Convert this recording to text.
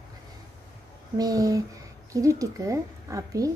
මේ කිරි ටික අපි.